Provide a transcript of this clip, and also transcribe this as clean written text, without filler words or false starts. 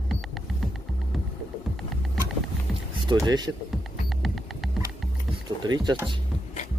110, 130.